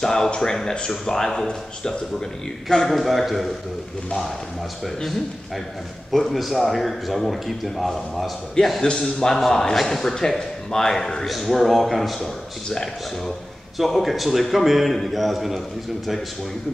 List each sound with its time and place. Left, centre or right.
0.0 s a man's voice: centre
3.0 s a man's voice: centre
4.8 s a man's voice: centre
8.6 s a man's voice: centre
11.2 s a man's voice: centre
12.6 s a man's voice: centre
13.7 s a man's voice: centre